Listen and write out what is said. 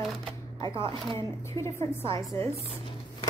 I got him two different sizes.